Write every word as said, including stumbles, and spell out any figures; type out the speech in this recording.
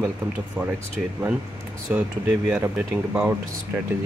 Welcome to Forex Trade One. So today we are updating about strategy.